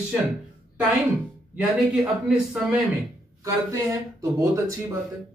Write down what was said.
Time यानी कि अपने समय में करते हैं तो बहुत अच्छी बात है।